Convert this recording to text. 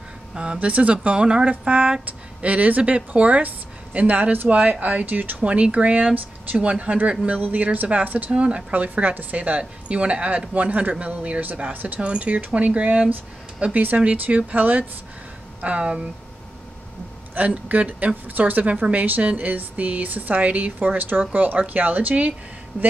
This is a bone artifact. It is a bit porous, and that is why I do 20 grams to 100 milliliters of acetone. I probably forgot to say that. You want to add 100 milliliters of acetone to your 20 grams of B72 pellets. A good source of information is the Society for Historical Archaeology.